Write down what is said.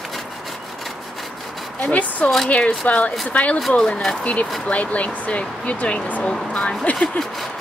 And this saw here as well, it's available in a few different blade lengths, so you're doing this all the time.